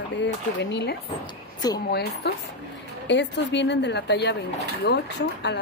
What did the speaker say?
De juveniles, sí, como estos. Estos vienen de la talla 28 a la